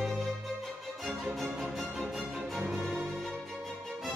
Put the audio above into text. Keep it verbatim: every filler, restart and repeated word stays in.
(no speech)